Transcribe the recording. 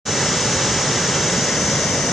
(no speech)